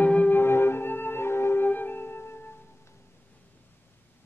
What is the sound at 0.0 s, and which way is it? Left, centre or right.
Music, left.